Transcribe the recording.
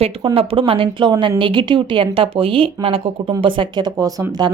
పెట్టుకున్నప్పుడు మన ఇంట్లో ఉన్న నెగిటివిటీ అంతా పోయి మనకు కుటుంబ సఖ్యత కోసం, ధన